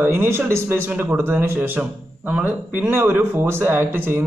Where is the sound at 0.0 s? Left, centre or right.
Right.